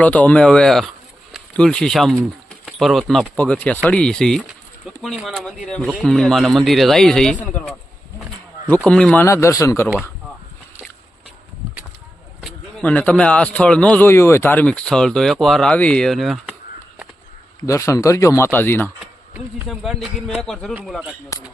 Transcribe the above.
તો અમે હવે તુલસીશ્યામ પર્વતના પગથિયા ચડીએ છીએ. રૂકમણી માના મંદિરે. રૂકમણી માના મંદિરે જઈએ છીએ. દર્શન કરવા. રૂકમણી માના દર્શન કરવા. અને તમે આ સ્થળ ન જોયું હોય, ધાર્મિક સ્થળ, તો એકવાર આવી અને દર્શન કરજો માતાજીના. તુલસીશ્યામ ગાંડીગીરમાં એકવાર જરૂર મુલાકાત લો તમે.